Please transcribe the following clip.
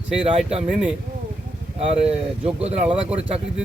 সেই রায়টা মেনে আর যোগ্যদের আলাদা করে চাকরি।